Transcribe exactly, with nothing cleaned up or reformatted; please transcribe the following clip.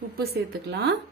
உப்பு சேர்த்துக்கலாம்.